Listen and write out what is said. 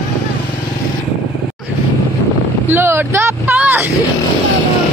Lahore دا پاوا۔